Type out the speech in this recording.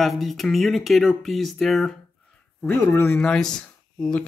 Have the communicator piece there. Really, really nice. Look.